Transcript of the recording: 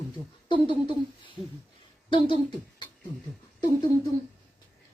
Tung tung tung tung tung tung tung tung tung tung.